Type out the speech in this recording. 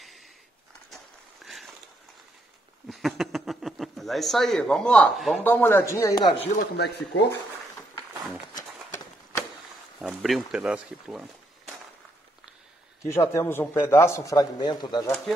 Mas é isso aí, vamos lá. Vamos dar uma olhadinha aí na argila, como é que ficou. Abri um pedaço aqui pro lado. Aqui já temos um pedaço, um fragmento da jaqueta.